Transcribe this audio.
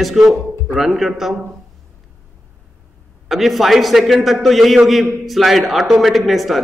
इसको रन करता हूं। अब ये 5 सेकंड तक तो यही होगी slide, automatic next आ।